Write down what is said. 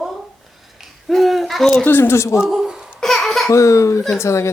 조심, 조심. 어휴, 괜찮아, 괜찮아.